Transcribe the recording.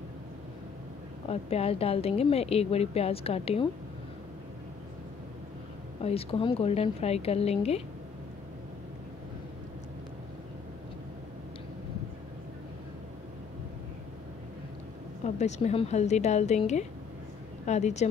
और प्याज डाल देंगे। मैं एक बड़ी प्याज काटी हूँ और इसको हम गोल्डन फ्राई कर लेंगे। अब इसमें हम हल्दी डाल देंगे, आधी चम्मच।